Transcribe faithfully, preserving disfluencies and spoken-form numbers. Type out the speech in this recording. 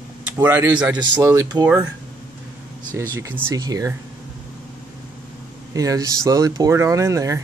What I do is I just slowly pour. See, as you can see here, you know, just slowly pour it on in there.